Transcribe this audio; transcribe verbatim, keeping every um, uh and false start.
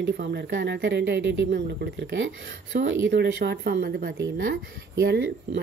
ஃபார்மில் இருக்குது. அதனால தான் ரெண்டு ஐடென்டிட்டியுமே உங்களுக்கு கொடுத்துருக்கேன். ஸோ இதோட ஷார்ட் ஃபார்ம் வந்து பார்த்தீங்கன்னா எல்.